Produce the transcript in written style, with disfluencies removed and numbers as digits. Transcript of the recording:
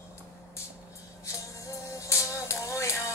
风花模样。